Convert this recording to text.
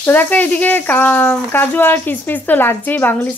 তো দেখো এইদিকে কাজু আর কিশমিশ তো লাগছেই, বাঙালি।